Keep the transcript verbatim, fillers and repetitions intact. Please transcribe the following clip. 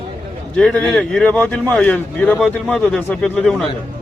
जे लिहिले हिरव्या पावतील मग हिरव्या पावतील महत्व द्या, सफेदला देऊ नका.